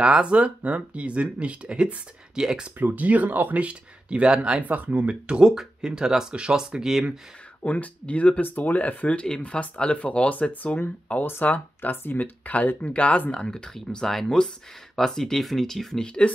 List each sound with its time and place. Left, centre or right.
0.0 s speech: centre
2.8 s speech: right; by 7.2 s centre
7.6 s speech: left; by 16.1 s centre